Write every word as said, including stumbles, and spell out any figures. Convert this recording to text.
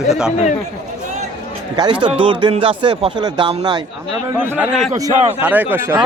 গাড়ি তো দূর দিন যাচ্ছে, ফসলের দাম নাই। সাড়ে একুশশো।